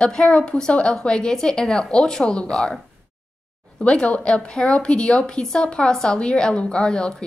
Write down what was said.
El perro puso el juguete en el otro lugar. Luego el perro pidió pizza para salir el lugar del.